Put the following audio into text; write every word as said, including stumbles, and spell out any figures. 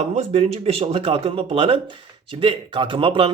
Birinci beş yıllık kalkınma planı. Şimdi kalkınma planı.